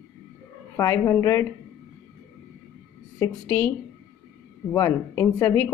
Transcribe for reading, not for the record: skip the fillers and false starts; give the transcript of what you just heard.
561, इन सभी को।